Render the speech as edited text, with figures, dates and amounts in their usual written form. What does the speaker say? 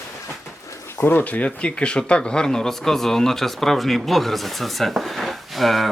Коротше, я тільки що так гарно розказував, наче справжній блогер за це все.